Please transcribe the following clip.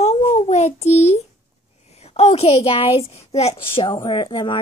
Already. Okay, guys, let's show her them our.